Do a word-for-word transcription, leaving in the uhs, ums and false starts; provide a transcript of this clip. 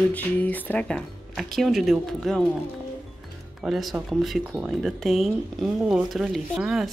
De estragar. Aqui onde deu o pulgão, ó, olha só como ficou. Ainda tem um ou outro ali. Mas